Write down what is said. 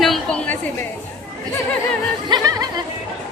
Nampong na si Bella.